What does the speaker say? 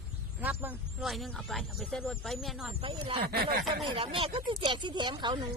รับมึง100เอาไป เอาไปใส่รถไปแม่นอน ไปอีหละไปรถซะนี่ละแม่ก็สิแจกสิแถมเขาหนู